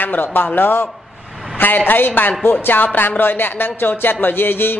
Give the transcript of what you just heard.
របស់លោក។ ហេតុអីបានពួកចោរ500នាក់ហ្នឹងចូលចិត្តមកយាយី?